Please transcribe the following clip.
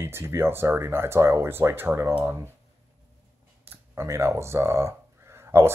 TV on Saturday nights. I always like turn it on. I mean, I was